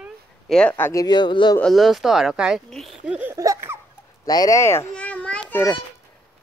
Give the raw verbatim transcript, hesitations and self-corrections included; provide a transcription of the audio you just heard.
Yep, I give you a little, a little start, okay? Lay down. Sit down.